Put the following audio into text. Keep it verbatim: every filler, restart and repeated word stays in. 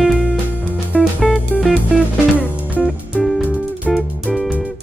(no speech)